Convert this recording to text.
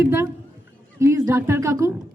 Please doctor Kaku.